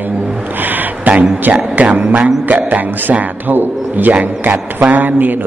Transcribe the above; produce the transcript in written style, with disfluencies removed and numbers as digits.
ងតញ្ចកម្មង្កតាំងសាធុយ៉ាងកត្វានានុ។